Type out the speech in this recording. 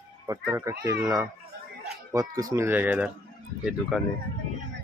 हर तरह का खेलना बहुत कुछ मिल जाएगा इधर। ये दुकान है।